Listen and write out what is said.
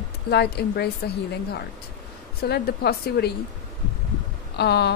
Like embrace the healing heart. So let the positivity.